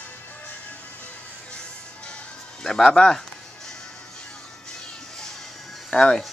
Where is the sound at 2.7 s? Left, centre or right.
Centre.